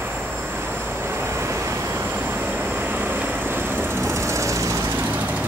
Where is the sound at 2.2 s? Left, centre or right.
Right.